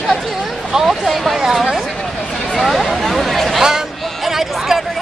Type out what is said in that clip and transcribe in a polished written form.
Tattoos, all done by Alan. And I discovered